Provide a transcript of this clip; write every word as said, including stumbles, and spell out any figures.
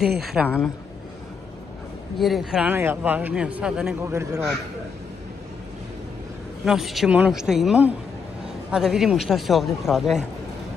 Gde je hrana? Jer je hrana važnija sada nego garderoba. Nosit ćemo ono što imamo, a da vidimo šta se ovde prodaje.